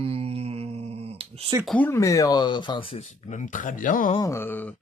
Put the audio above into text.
C'est cool, mais enfin c'est même très bien. Hein.